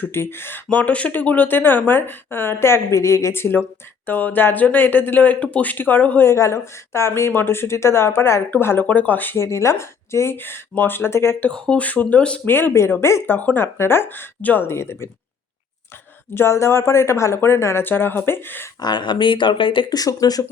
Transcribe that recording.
মটরশুঁটিগুলোতে না আমার ট্যাগ বেরিয়ে গেছিলো, তো যার জন্য এটা দিলেও একটু পুষ্টিকরও হয়ে গেল। তা আমি এই মটরশুঁটিটা দেওয়ার পর আর একটু ভালো করে কষিয়ে নিলাম। যেই মশলা থেকে একটা খুব সুন্দর স্মেল বেরোবে তখন আপনারা জল দিয়ে দেবেন। জল দেওয়ার পরে এটা ভালো করে নাড়াচাড়া হবে। আর আমি এই তরকারিটা একটু শুকনো শুকনো।